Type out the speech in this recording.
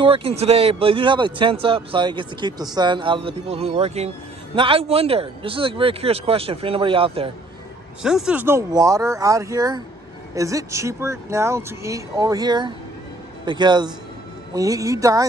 Working today, but they do have like tents up, so I guess to keep the sun out of the people who are working. Now I wonder, this is a very curious question for anybody out there. Since there's no water out here, is it cheaper now to eat over here? Because when you dine